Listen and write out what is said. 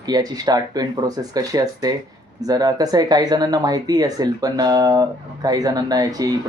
की याची start to end process कशी असते. जरा कसं आहे, काही जणांना माहिती असेल, पण काही जणांना याची.